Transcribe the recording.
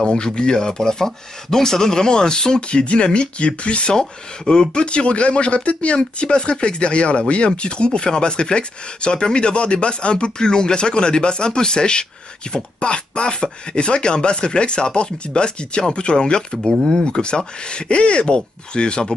Avant que j'oublie pour la fin. Donc ça donne vraiment un son qui est dynamique, qui est puissant. Petit regret, moi j'aurais peut-être mis un petit basse réflexe derrière là, vous voyez, un petit trou pour faire un basse réflexe. Ça aurait permis d'avoir des basses un peu plus longues. Là c'est vrai qu'on a des basses un peu sèches, qui font paf paf. Et c'est vrai qu'un basse réflexe, ça apporte une petite basse qui tire un peu sur la longueur, qui fait bouh comme ça. Et bon, c'est un peu